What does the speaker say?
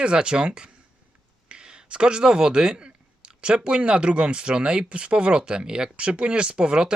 Zaciąg, skocz do wody, przepłyń na drugą stronę i z powrotem. Jak przypłyniesz z powrotem,